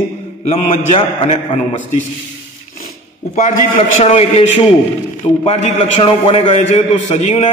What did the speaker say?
લંબમજ્જા અને અનુમસ્તિષ્ક. ઉપાર્જિત લક્ષણો એટલે શું? તો ઉપાર્જિત લક્ષણો કોને કહે છે? તો સજીવના